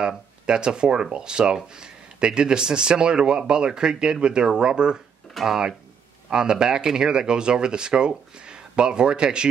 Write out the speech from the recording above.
that's affordable. So they did this similar to what Butler Creek did with their rubber on the back in here that goes over the scope, but Vortex